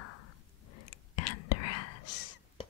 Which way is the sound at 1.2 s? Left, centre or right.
Left.